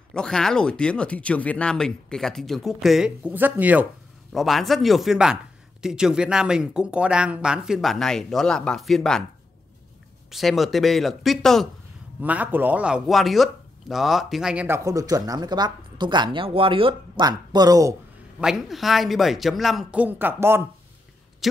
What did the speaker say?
Nó khá nổi tiếng ở thị trường Việt Nam mình, kể cả thị trường quốc tế cũng rất nhiều. Nó bán rất nhiều phiên bản. Thị trường Việt Nam mình cũng có đang bán phiên bản này, đó là phiên bản xe MTB là Twitter. Mã của nó là Warrior. Đó, tiếng Anh em đọc không được chuẩn lắm đấy các bác thông cảm nhé. Warrior bản Pro, bánh 27.5, khung carbon.